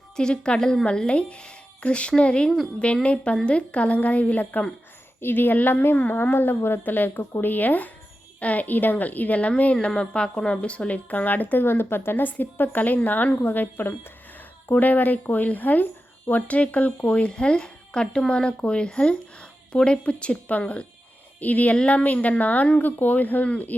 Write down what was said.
திருக்கடல் மல்லை, கிருஷ்ணரின் வெண்ணெய் பந்து, கலங்கரை விளக்கம். இது எல்லாமே மாமல்லபுரத்தில் இருக்கக்கூடிய இடங்கள். இது எல்லாமே நம்ம பார்க்கணும் அப்படி சொல்லியிருக்காங்க. அடுத்தது வந்து பார்த்தோன்னா சிற்பக்கலை 4 வகைப்படும். குடைவரை கோயில்கள், ஒற்றைக்கல் கோயில்கள், கட்டுமான கோயில்கள், புடைப்புச் சிற்பங்கள். இது எல்லாமே இந்த 4 கோவில்கள்.